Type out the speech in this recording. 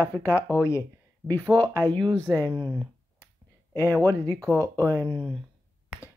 Africa oil before I use what did it call?